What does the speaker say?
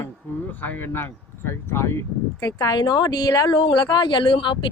คุยกับใครก็นั่งไกล ไกลๆเนาะดีแล้วลุงแล้วก็อย่าลืมเอาปิด